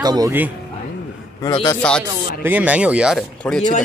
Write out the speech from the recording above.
कब होगी? मुझे लगता है 7, लेकिन महंगी होगी यार, थोड़ी अच्छी।